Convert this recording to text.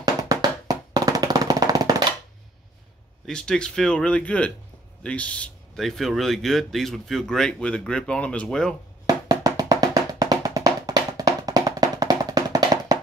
These sticks feel really good. They feel really good. These would feel great with a grip on them as well.